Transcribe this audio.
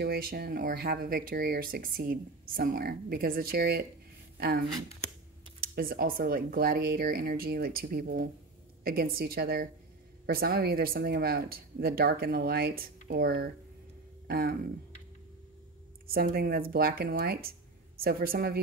Situation or have a victory or succeed somewhere, because the Chariot is also like gladiator energy, like two people against each other. For some of you, there's something about the dark and the light, or something that's black and white. So for some of you,